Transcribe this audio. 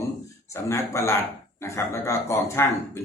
สำนักปลัดนะครับ แล้วก็กองช่างเป็น